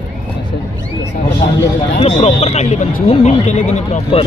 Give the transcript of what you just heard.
Proper काढले पण झूम बिम केले त्याने प्रॉपर.